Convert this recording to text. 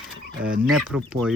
Не пропоюю.